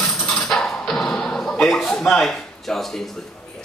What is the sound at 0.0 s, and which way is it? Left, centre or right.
Music, centre.